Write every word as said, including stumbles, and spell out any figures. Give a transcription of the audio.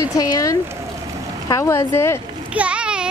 Tan, how was it? Good.